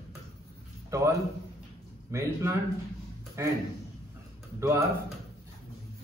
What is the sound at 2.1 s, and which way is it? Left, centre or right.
A man's voice, centre.